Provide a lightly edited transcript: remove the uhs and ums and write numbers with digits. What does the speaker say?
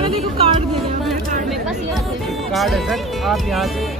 देखो कार्ड दे रहे हैं, कार्ड मेरे पास ये कार्ड है सर, आप यहाँ से।